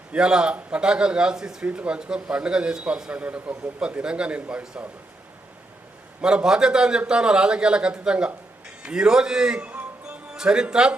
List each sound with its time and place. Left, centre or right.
0.1 s a man's voice: centre
3.8 s a man's voice: centre
6.2 s a man's voice: centre
9.6 s music: right
10.3 s a man's voice: centre